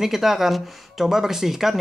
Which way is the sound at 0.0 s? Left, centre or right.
Centre.